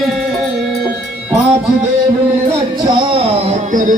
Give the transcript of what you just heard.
पांच देव रक्षा कर।